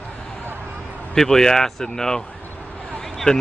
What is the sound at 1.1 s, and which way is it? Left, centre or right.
Speech, centre.